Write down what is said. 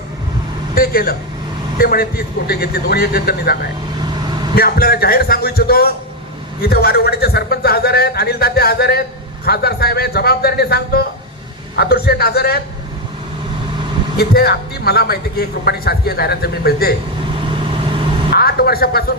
ते केलं. ते म्हणे 30 कोटी घेतले, 2 एकरनी जागा आहे. मी आपल्याला जाहीर सांगू इच्छितो, इथे वारुवाडीचे सरपंच हजर आहेत, अनिल ताते हजर आहेत, खासदार साहेब आहेत, जबाबदारीने सांगतो, अतुल शेठ हजर आहेत. इथे अगदी मला माहिती की 1 रुपयाने शासकीय गायरान जमीन मिळते. 8 वर्षापासून.